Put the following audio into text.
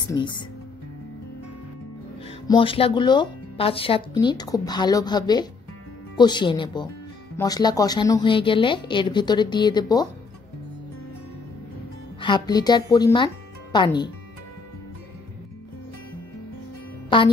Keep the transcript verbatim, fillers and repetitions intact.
কিশমিশ। মশলাগুলো পাঁচ সাত মিনিট খুব ভালোভাবে কষিয়ে নেব। মশলা কষানো হয়ে গেলে এর ভেতরে দিয়ে দেব হাফ লিটার পরিমাণ পানি। পানি।